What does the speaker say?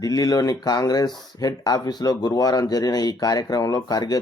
ఢిల్లీలోని కాంగ్రెస్ హెడ్ ఆఫీసులో గురువారం జరిగిన ఈ కార్యక్రమంలో ఖర్గే.